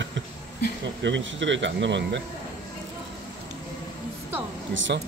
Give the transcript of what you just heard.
여긴 치즈가 이제 안 남았는데? 있어. 있어?